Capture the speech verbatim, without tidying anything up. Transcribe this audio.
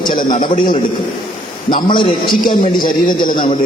ചില നടപടികൾ എടുക്കും. നമ്മളെ രക്ഷിക്കാൻ വേണ്ടി ശരീരം ചില നടപടി.